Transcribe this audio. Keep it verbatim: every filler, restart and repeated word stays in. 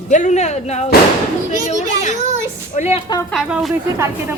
বেলুনে না। ওলে একটা খাইবা উঠেছে কালকে।